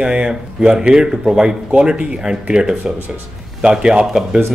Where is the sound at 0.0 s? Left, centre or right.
Centre.